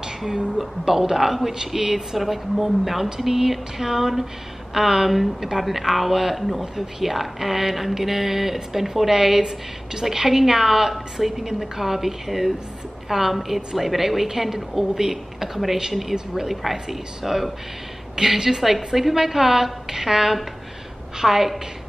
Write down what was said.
To Boulder, which is sort of like a more mountainy town, about an hour north of here, and I'm gonna spend 4 days just like hanging out, sleeping in the car because it's Labor Day weekend and all the accommodation is really pricey. So gonna just like sleep in my car, camp, hike.